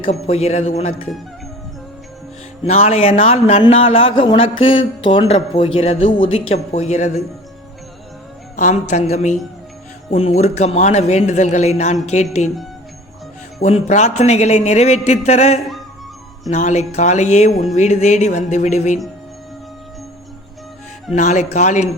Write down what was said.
போகிறது உனக்கு. நாளைய நாள் நன்னாளாக உனக்கு தோன்றப் போகிறது, உதிக்கப் போகிறது. ஆம் தங்கமே, உன் உருக்கமான வேண்டுதல்களை நான் கேட்டேன். உன் பிரார்த்தனைகளை நிறைவேற்றித்தர நாளை காலையே உன் வீடு தேடி வந்து விடுவேன். நாளை காலின்.